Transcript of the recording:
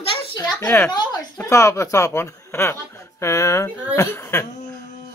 Does she? I thought Yeah. The top one. Yeah.